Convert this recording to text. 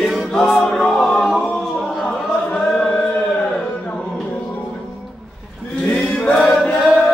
Дорогу далеку, ти мене.